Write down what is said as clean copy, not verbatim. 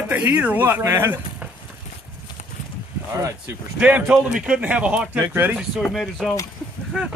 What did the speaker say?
The heat or what, man? All right, superstar. Dan told him he couldn't have a Hawktech Nick, ready? jersey, so he made his own.